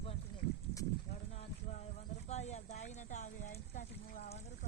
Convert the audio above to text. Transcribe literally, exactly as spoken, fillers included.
అంటున్నాడు వాడు. నాకు వంద రూపాయలు దాగినట్టు అవి ఇంటికాంచి వంద రూపాయలు.